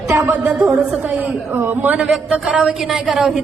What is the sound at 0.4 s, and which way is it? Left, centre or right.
Speech, right.